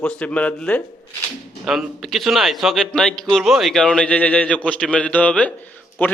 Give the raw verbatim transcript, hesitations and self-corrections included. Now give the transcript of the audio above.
কোস্টিপ মেরে দিলে কিছু নাই, সকেট নাই, কি করবো, এই কারণে যে যে যে কোস্টিপ মেরে দিতে হবে।